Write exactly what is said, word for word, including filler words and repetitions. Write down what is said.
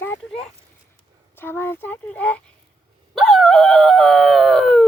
চাটুরে ছাবাল চাটুরে।